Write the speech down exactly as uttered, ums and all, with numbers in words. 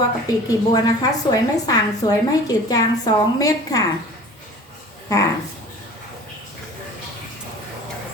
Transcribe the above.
กะปิกีบบัวนะคะ สวยไม่ส่างสวยไม่จืดจางสองเม็ดค่ะ ค่ะ